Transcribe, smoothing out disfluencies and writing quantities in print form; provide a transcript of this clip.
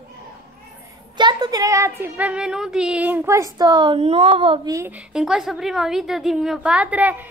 Ciao a tutti ragazzi, benvenuti in questo primo video di mio padre.